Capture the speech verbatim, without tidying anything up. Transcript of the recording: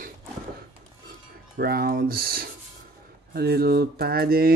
Rounds, a little padding.